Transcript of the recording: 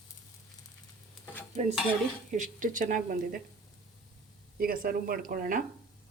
Friends, ನೋಡಿ ಎಷ್ಟು ಚೆನ್ನಾಗಿ ಬಂದಿದೆ. ಈಗ ಸರ್ವ್ ಮಾಡ್ಕೊಳ್ಳೋಣ.